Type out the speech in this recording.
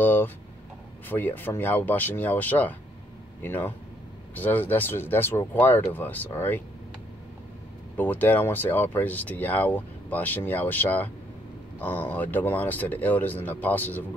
Love from Yahweh Bashem Yahushua, you know, because that's required of us, all right? But with that, I want to say all praises to Yahweh Bashem Yahushua. Double honors to the elders and the apostles of